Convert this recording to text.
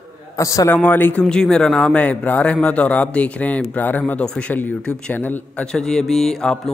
अस्सलामुअलैकुम जी, मेरा नाम है इब्रार अहमद और आप देख रहे हैं Ibrar Ahmed official YouTube channel. अच्छा जी, अभी आप लोगों।